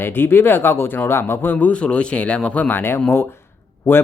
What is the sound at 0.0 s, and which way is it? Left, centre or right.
Speech, left.